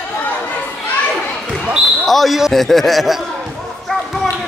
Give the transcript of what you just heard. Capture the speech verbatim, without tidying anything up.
Oh, you. Stop going.